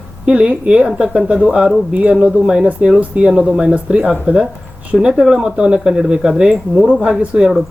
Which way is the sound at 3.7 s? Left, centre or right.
Right.